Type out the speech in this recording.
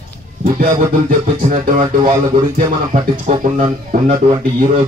విద్యాబుద్ధులు చెప్పించినటువంటి వాళ్ళ గురించే మనం పట్టించుకోకుండా ఉన్నటువంటి ఈ రోజు.